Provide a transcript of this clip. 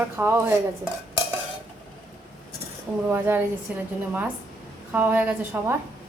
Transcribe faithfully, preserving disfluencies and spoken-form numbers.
খাওয়া হয়ে গেছে। কুমড়ো ভাজা আর এই যে ছেলের জন্য মাছ খাওয়া হয়ে গেছে সবার।